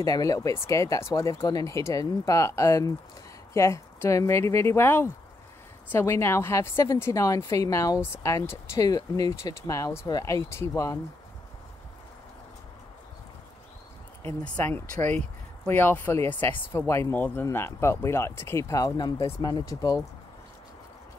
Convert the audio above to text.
They're a little bit scared, that's why they've gone and hidden, but yeah, doing really, really well. So we now have 79 females and 2 neutered males. We're at 81 in the sanctuary. We are fully assessed for way more than that, but we like to keep our numbers manageable.